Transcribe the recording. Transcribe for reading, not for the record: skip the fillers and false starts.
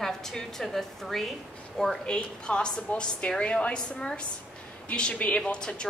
Have 2 to the 3 or 8 possible stereoisomers. You should be able to draw.